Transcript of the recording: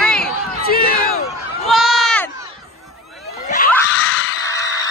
3, 2, 1.